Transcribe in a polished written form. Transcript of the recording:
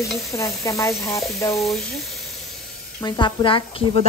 De frango, que é mais rápida hoje. Mãe tá por aqui, vou dar.